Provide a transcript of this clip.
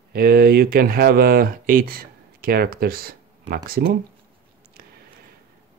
You can have 8 characters maximum.